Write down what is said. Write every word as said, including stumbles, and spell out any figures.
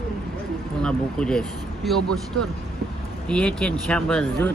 Până la București. E obositor. Prieteni și-am văzut.